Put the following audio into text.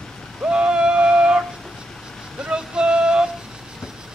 Guard! General Stop!